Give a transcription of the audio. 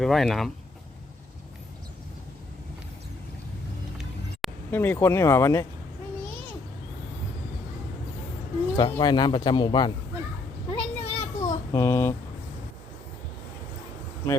ไปว่ายน้ำ ไม่มีคนนี่หว่าวันนี้ ไม่มี สระว่ายน้ำประจำหมู่บ้าน มาเล่นได้ไหมล่ะปู่ อืม ไม่